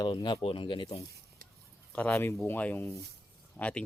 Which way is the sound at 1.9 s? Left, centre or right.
Centre.